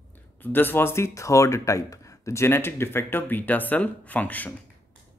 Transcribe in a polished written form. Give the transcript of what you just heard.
So this was the third type, the genetic defect of beta cell function.